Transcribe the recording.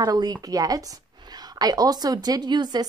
Not a leak yet. I also did use this.